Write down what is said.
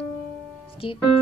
Skip.